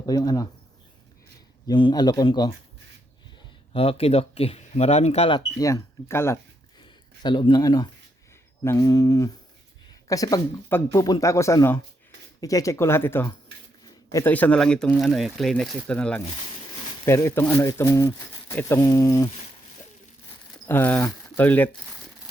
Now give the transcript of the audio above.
Ko yung ano, yung alokon ko. Okay, dokie. Maraming kalat. Yan, kalat. Sa loob ng ano, ng kasi pag pupunta ako sa ano, i-check ko lahat ito. Ito isa na lang itong ano eh, Kleenex ito na lang eh. Pero itong ano, itong toilet.